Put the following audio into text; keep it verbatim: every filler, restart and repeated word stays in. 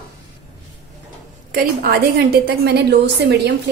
करीब आधे घंटे तक मैंने लो से मीडियम फ्लेम।